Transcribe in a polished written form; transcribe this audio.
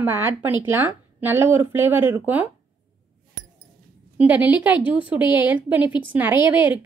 நம்ம ஆட் பண்ணிக்கலாம், நல்ல ஒரு ஃப்ளேவர் இருக்கும். இந்த நெல்லிக்காய் ஜூஸுடைய ஹெல்த் பெனிஃபிட்ஸ் நிறையவே இருக்குது.